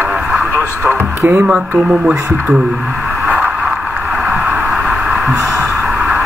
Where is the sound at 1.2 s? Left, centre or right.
Right.